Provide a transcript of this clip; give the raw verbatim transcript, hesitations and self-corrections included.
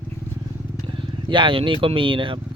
หญ้าอยู่นี่ก็มีนะครับ